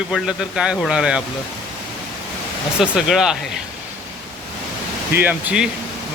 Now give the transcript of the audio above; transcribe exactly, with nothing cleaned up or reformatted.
पडलं तर काय होणार आहे आपलं? असं सगळं आहे. ही आमची.